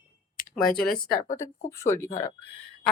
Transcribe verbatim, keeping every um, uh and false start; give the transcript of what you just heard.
বাড়ি চলে এসেছি, তারপর থেকে খুব শরীর খারাপ।